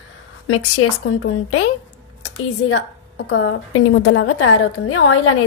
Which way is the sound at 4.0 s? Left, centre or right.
Left.